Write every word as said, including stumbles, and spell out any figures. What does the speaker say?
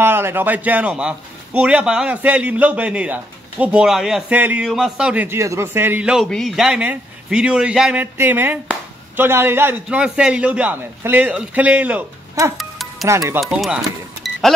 လာလဲတော့ပဲကျန်းတော့မှာကိုရီးယားဘာအောင်ဆယ်လီမလုတ်ပဲနေတာကိုဘော်ဒါတွေကဆယ်လီတွေကိုမှစောက်တင်ကြည့်တယ်သူတို့ဆယ်လီလုတ်ပြီးရိုက်မယ်ဗီဒီယိုတွေရိုက်မယ်တင်မယ်ကြော်ညာတွေရိုက်ပြီးကျွန်တော်ဆယ်လီလုတ်ပြမယ်ခလေးခလေးလုတ်ဟမ်ခဏနေပါဖုန်းလာနေတယ်။